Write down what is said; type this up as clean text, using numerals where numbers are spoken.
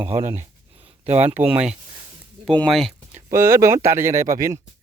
ของเขานั่นนี่ แต่ว่ามันโป่งใหม่ โป่งใหม่ เปิดเบิ่งมันตัดได้จังได๋ป้าพิน